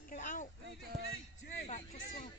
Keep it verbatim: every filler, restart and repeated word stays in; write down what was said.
Get it out. Right, pass one.